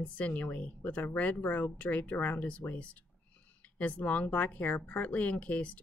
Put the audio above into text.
And sinewy, with a red robe draped around his waist. His long black hair partly encased